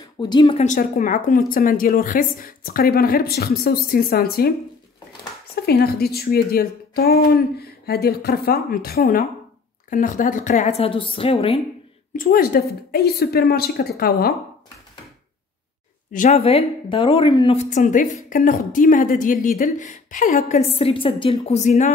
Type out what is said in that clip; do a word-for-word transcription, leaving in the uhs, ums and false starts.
وديما كنشاركو معكم، والثمن ديالو رخيص تقريبا غير بشي خمسة وستين سنتيم. صافي هنا خديت شوية ديال الطون، هذه القرفه مطحونه، كناخذ هاد القريعات هادو الصغيورين متواجدة في اي supermarché كتلقاوها. جافيل ضروري منه في التنظيف، كناخذ ديما هذا ديال ليدل بحال هكا للسريبتات ديال الكوزينة.